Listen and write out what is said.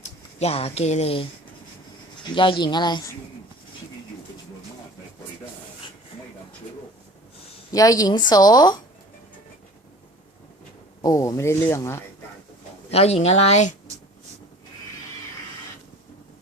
อย่าเกเร ยอหญิงอะไร ยอหญิงโส โอ้ไม่ได้เรื่องละ ยอหญิงอะไร